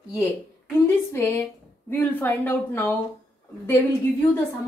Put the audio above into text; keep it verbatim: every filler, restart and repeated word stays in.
A. In this way, we will find out now. They will give you the sum.